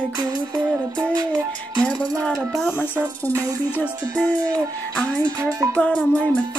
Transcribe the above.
Agree with it a bit. Never lied about myself, well maybe just a bit. I ain't perfect, but I'm lame.